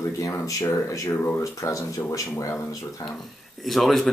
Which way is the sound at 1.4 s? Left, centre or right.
Left.